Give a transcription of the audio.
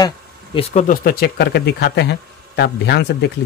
इसको दोस्तों चेक करके दिखाते हैं, तो आप ध्यान से देख लीजिए।